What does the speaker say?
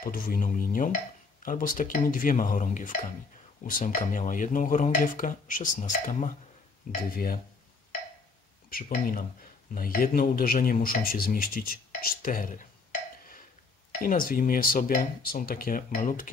Podwójną linią albo z takimi dwiema chorągiewkami. Ósemka miała jedną chorągiewkę, szesnastka ma dwie. Przypominam, na jedno uderzenie muszą się zmieścić cztery. I nazwijmy je sobie, są takie malutkie.